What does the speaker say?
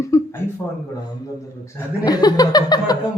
IPhone ಕೂಡ 1.5 ಲಕ್ಷ. ಅದನ್ನೇ ಹೇಳಿದ್ನಲ್ಲ, ಬುಕ್ ಮಾಡ್ಕೊಂಡ್.